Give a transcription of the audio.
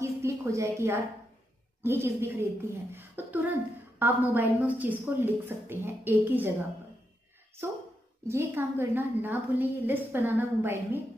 चीज़ click हो जाए कि यार ये चीज़ भी खरीदनी है, तो तुरंत आप मोबाइल में उस चीज़ को लिख सकते हैं एक ही जगह पर। सो ये काम करना ना भूलें, ये लिस्ट बनाना मोबाइल में।